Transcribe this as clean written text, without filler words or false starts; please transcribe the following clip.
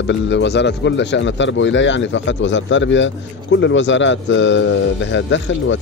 بالوزارات كلها، شأن التربوي لا يعني فقط وزارة التربية، كل الوزارات لها دخل.